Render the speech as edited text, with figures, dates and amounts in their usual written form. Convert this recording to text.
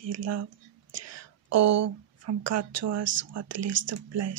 Love. Oh, from God to us, what a list of blessings.